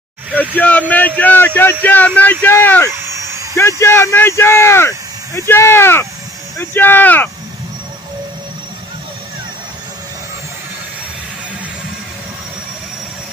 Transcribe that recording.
Good job, Major! Good job, Major! Good job, Major! Good job! Good job!